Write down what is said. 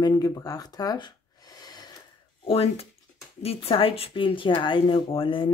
gebracht hast. Und die Zeit spielt hier eine Rolle.